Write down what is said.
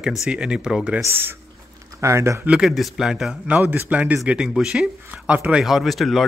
Can see any progress. And look at this plant. Now this plant is getting bushy. After I harvested a lot.